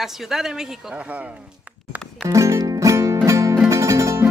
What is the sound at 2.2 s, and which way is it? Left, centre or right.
Music, right.